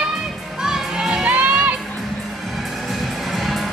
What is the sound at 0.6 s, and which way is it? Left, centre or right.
Children shouting, centre.